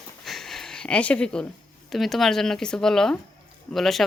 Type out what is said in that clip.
এই শফিকুল, তুমি তোমার জন্য কিছু বলো, বলো।